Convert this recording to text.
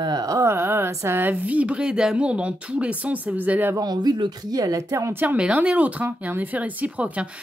Oh, ça va vibrer d'amour dans tous les sens et vous allez avoir envie de le crier à la terre entière, mais l'un et l'autre, hein. Il y a un effet réciproque, hein.